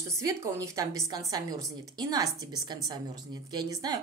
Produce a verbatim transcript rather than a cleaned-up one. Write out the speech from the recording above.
Что Светка у них там без конца мерзнет, и Настя без конца мерзнет. Я не знаю,